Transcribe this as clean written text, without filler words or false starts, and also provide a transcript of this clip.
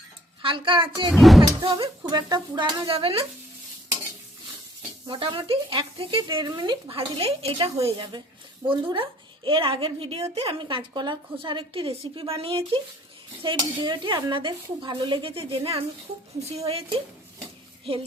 হালকা আঁচে এগুলো ভাজতে হবে, খুব একটা পুরানো যাবে না। মোটামুটি 1 থেকে 1.5 মিনিট ভাজলেই এটা হয়ে যাবে। বন্ধুরা, এর আগের ভিডিওতে আমি কাঁচকলার খোসার একটি রেসিপি বানিয়েছি। সেই ভিডিওটি আপনাদের খুব ভালো লেগেছে জেনে আমি খুব খুশি হয়েছি। হেলদি।